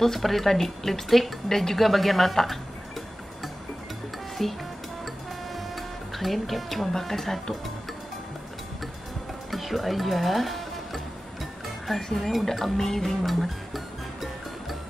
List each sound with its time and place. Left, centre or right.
0.0 s speech: centre
4.4 s speech: centre
5.8 s music: centre
6.9 s speech: centre
9.5 s music: centre
11.9 s speech: centre
12.7 s music: centre